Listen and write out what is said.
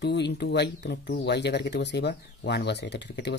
2 into Y. ତେଣୁ 2 Y ଜାଗାରେ କେତେ ବସେଇବା? 1 ବସେଇବା। ତ ଏଠାରେ କେତେ?